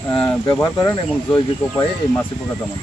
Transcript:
ব্যবহার করেন এবং জৈবিক উপায়ে এই মাছি পোকা দমন।